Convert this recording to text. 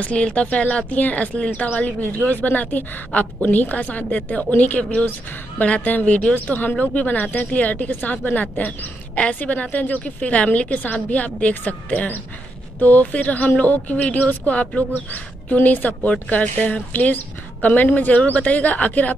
अश्लीलता फैलाती हैं, अश्लीलता वाली वीडियोस बनाती हैं, आप उन्हीं का साथ देते हैं, उन्हीं के व्यूज़ बढ़ाते हैं। वीडियोस तो हम लोग भी बनाते हैं, क्लियरिटी के साथ बनाते हैं, ऐसी बनाते हैं जो कि फैमिली के साथ भी आप देख सकते हैं। तो फिर हम लोगों की वीडियोस को आप लोग क्यों नहीं सपोर्ट करते हैं? प्लीज़ कमेंट में ज़रूर बताइएगा आखिर आप।